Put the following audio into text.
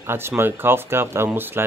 Hatte ich mal gekauft gehabt, aber muss leider